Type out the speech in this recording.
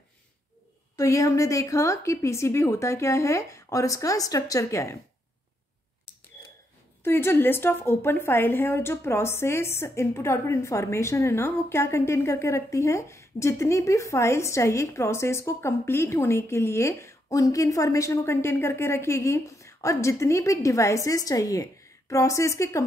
तो ये हमने देखा कि पीसीबी होता क्या है और उसका स्ट्रक्चर क्या है। तो ये जो list of open file है और जो process input output information है ना, वो क्या कंटेन करके रखती है, जितनी भी फाइल्स चाहिए प्रोसेस को कंप्लीट होने के लिए उनकी इंफॉर्मेशन को कंटेन करके रखेगी, और जितनी भी डिवाइसेस चाहिए प्रोसेस के।